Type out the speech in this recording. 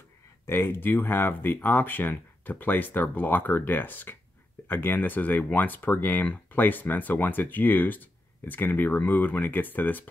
They do have the option to place their blocker disc. Again, this is a once per game placement, so once it's used, it's going to be removed when it gets to this